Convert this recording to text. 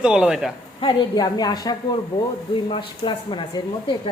তো বলা যায় এটা। হ্যাঁ, রেডি। আমি আশা করব 2 মাস প্লাস মাইনাস এর মধ্যে এটা।